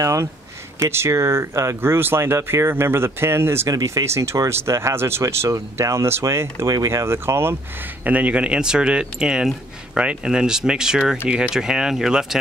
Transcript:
Down, get your grooves lined up here. Remember, the pin is going to be facing towards the hazard switch, so down this way, the way we have the column. And then you're going to insert it in, right? And then just make sure you got your hand, your left hand.